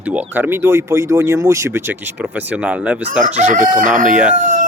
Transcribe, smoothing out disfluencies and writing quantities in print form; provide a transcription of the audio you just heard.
Karmidło i poidło nie musi być jakieś profesjonalne, wystarczy, że wykonamy je.